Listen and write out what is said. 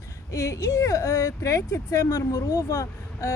І третє — це мармурова.